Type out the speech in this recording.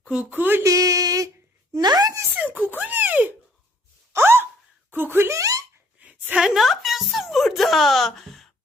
Kukuli. Neredesin Kukuli? Ah, Kukuli? Sen ne yapıyorsun burada?